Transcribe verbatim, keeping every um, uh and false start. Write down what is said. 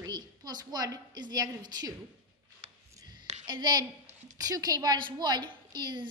Plus one is negative two. And then two k minus one is